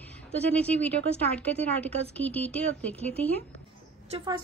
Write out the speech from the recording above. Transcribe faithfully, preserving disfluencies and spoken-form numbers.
तो चलिए जी, वीडियो को स्टार्ट करते हैं, आर्टिकल्स की डिटेल्स देख लेते हैं। जो फर्स्ट।